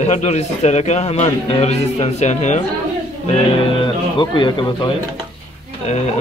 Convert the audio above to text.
هەردوو resistor ەکە هەمان resistance یان هەیە، وەکو یەکە بەتەواوی.